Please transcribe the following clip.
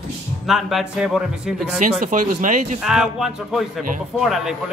Nothing bad to say about him. He seems like a nice guy. Since the fight was made, you've Once or twice, like, but before that, like, but.